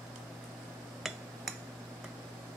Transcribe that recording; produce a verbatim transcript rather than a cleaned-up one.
(no speech)